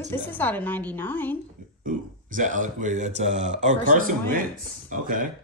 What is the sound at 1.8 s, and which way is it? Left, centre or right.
Speech, right.